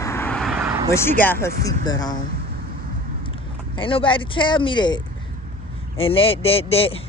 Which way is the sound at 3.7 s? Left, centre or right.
Left.